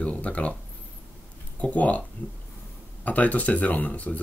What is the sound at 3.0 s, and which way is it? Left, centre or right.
Speech, left.